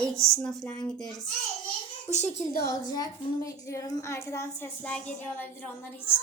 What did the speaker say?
İlk işine falan gideriz. Bu şekilde olacak. Bunu bekliyorum. Arkadan sesler geliyor olabilir. Onları hiç